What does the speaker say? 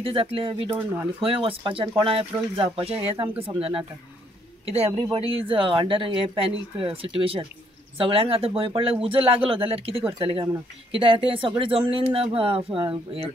कितें जातलें we don't know. आनी खंय वचपाचें आनी कोणा एप्रोच जावपाचें हेंच आमकां समजना आतां. कितें everybody is under हे पॅनीक सिट्युएशन. सगळ्यांक आतां भंय पडला, उजो लागलो जाल्यार कितें करतले काय म्हणून. कित्याक तें सगळें जमनीन.